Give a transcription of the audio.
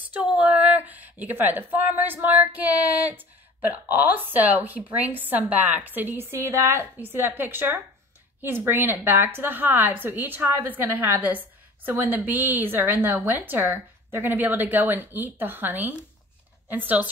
Store. You can find it at the farmer's market. But also, he brings some back. So do you see that? You see that picture? He's bringing it back to the hive. So each hive is going to have this. So when the bees are in the winter, they're going to be able to go and eat the honey and still